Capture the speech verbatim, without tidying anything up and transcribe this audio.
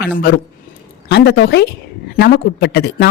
பணம் வரும். அந்த தொகை நமக்கு உட்பட்டது.